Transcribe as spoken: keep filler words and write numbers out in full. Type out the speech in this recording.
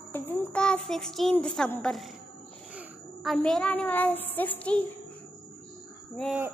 दिव्यम का सिक्सटीन दिसंबर और मेरा आने वाला है सिक्सटीन।